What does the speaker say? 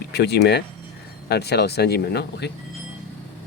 ဖြုတ်ကြည့်မယ်အဲ့တစ်ချက်တော့စမ်းကြည့်မယ်နော်။ Okay။